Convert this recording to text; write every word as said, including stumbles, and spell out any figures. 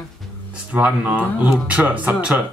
Stvarno? Da. Luč, sa č.